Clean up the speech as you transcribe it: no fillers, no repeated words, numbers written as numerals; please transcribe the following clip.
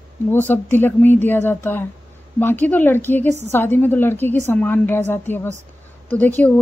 वो सब तिलक में ही दिया जाता है। बाकी तो लड़की के शादी में तो लड़की की सामान रह जाती है बस। तो देखिए।